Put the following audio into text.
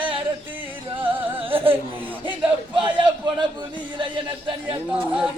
இந்த பாய போன பூமியில என்ன தனியா.